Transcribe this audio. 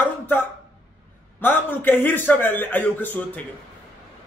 Xarunta maamulka Hirshabeelle ayuu ka soo tegay.